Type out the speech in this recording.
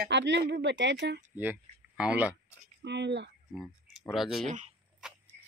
आपने भी बताया था। ये आंवला। आंवला। और आगे ये।